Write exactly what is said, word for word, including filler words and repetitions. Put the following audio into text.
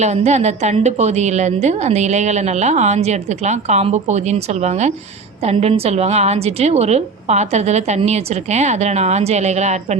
வந்து அந்த தண்டு பகுதியிலேருந்து அந்த இலைகளை நல்லா ஆஞ்சி எடுத்துக்கலாம். காம்பு பகுதின்னு சொல்லுவாங்க, தண்டுன்னு சொல்லுவாங்க. ஆஞ்சிட்டு ஒரு பாத்திரத்தில் தண்ணி வச்சுருக்கேன். அதில் நான் ஆஞ்ச இலைகளை ஆட் பண்ணி.